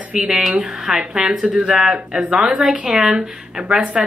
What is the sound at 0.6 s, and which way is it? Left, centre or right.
Speech, centre.